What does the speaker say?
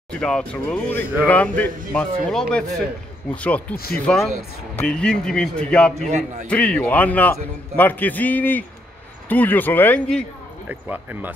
Da Salvatore, grande Massimo Lopez, un saluto a tutti i fan degli indimenticabili trio Anna Marchesini, Tullio Solenghi e qua è Massimo.